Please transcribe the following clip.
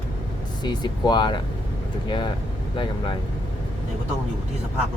40 กว่าน่ะถึงจะได้กำไร แต่ก็ต้องอยู่ที่สภาพ